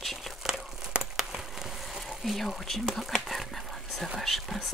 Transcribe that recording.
Очень люблю. И я очень благодарна вам за ваши просмотры.